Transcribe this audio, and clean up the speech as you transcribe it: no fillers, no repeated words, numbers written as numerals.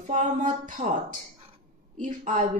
Farmer thought, if I will